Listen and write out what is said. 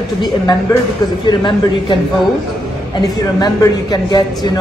To be a member, because if you're a member, you can vote, and if you're a member, you can get,